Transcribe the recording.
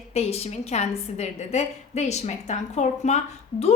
Değişimin kendisidir dedi. Değişmekten korkma. Dur.